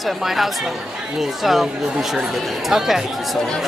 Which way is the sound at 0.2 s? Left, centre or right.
Centre.